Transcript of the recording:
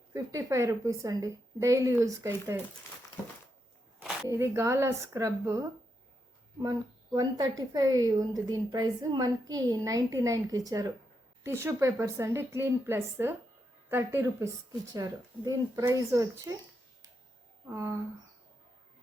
55 rupees అండి, daily యూస్కి అయితే. ఇది గాలా స్క్రబ్ 135 ఉంది దీని ప్రైస్, మనకి 99కి ఇచ్చారు. టిష్యూ పేపర్స్ అండి, క్లీన్ ప్లస్ 30 రూపీస్కి ఇచ్చారు. దీని ప్రైస్ వచ్చి.